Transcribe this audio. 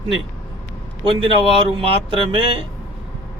పొందిన వారు మాత్రమే.